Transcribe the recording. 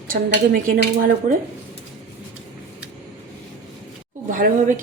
ছানাটাকে মেখে নেবো ভালো করে। খুব ভালোভাবে।